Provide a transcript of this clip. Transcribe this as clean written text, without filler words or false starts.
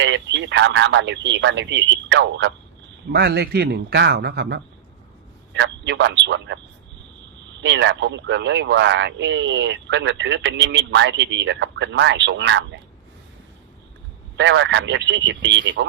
ที่ถามหาบ้านเลขที่ บ้านเลขที่ 19 ครับ บ้านเลขที่ 19 เนาะครับเนาะ ครับ อยู่บ้านสวนครับ นี่แหละผมก็เลยว่า เอ๊ะ เพิ่นก็ถือเป็นนิมิตหมายที่ดีแหละครับ เพิ่นมาให้สรงน้ำเนี่ย แต่ว่าคันเอฟซีสิตีนี่ ผม